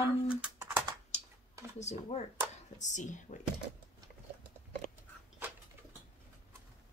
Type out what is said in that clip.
How does it work? Let's see. Wait.